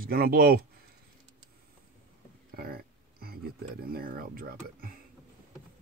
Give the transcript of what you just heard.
He's gonna blow. All right, I'll get that in there. I'll drop it.